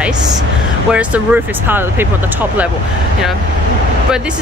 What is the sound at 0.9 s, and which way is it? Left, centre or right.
Speech, centre.